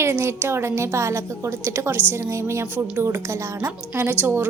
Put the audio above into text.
എഴുന്നേറ്റ ഉടനെ പാലൊക്കെ കൊടുത്തിട്ട് കുറച്ച് നേരം കഴിയുമ്പോൾ ഞാൻ ഫുഡ് കൊടുക്കലാണ്. അങ്ങനെ ചോറ്.